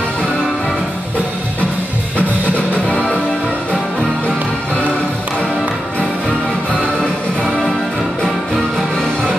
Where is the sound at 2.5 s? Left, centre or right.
Left.